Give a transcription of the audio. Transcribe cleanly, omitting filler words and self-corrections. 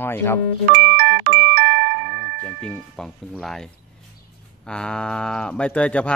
ห้อยครับ เจียงปิ้งป่องปิ้งลาย ใบเตยจะพา